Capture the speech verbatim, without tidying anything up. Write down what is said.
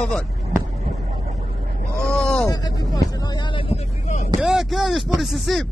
אבל. וואו. כן, כן, יש פה רסיסים.